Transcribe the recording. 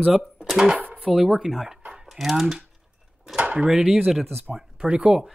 Up to fully working height, and you're ready to use it at this point. Pretty cool.